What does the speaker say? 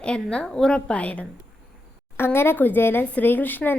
എന്ന് ഉറപ്പായിരുന്നു. അങ്ങനെ കുചേലൻ ശ്രീകൃഷ്ണൻ.